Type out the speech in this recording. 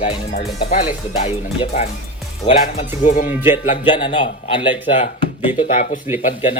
Gaya ni Marlon Tapales, dadayo ng Japan. Wala naman sigurong jet lag dyan, ano? Unlike sa dito, tapos lipad ka.